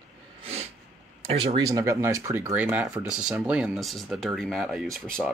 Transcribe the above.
There's a reason I've got a nice pretty gray mat for disassembly, and this is the dirty mat I use for soldering.